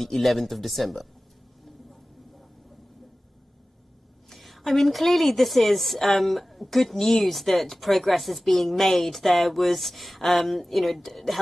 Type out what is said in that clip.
The 11th of December. I mean, clearly this is good news that progress is being made. There was,